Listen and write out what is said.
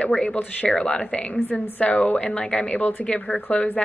We're able to share a lot of things, and like I'm able to give her clothes that